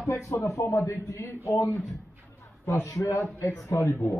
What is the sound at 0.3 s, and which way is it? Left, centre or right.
Speech, left.